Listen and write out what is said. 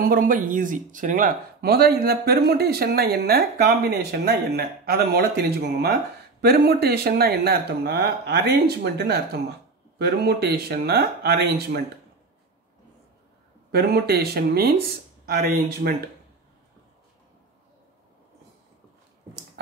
ரொம்ப ரொம்ப ஈஸி, சரிங்களா? முதல் இதில் பெர்முட்டேஷன்னா என்ன, காம்பினேஷன்னா என்ன, அதை மூலம் தெரிஞ்சுக்கோங்கம்மா. பெர்முட்டேஷன்னா என்ன அர்த்தம்னா அரேஞ்ச்மெண்ட்னு அர்த்தம்மா. பெர்முட்டேஷன்னா arrangement. Permutation means arrangement.